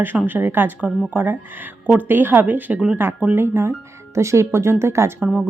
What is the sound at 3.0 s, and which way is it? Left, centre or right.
Speech, right.